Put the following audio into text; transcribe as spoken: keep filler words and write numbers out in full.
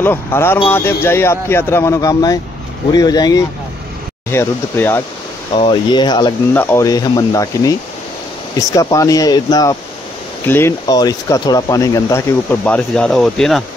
चलो हर हर महादेव, जाइए, आपकी यात्रा मनोकामनाएं पूरी हो जाएंगी। यह है रुद्रप्रयाग और ये है अलकनंदा और ये है मंदाकिनी। इसका पानी है इतना क्लीन और इसका थोड़ा पानी गंदा है क्योंकि ऊपर बारिश ज़्यादा होती है ना।